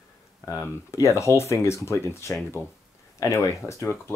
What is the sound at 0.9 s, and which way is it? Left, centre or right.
Speech, left.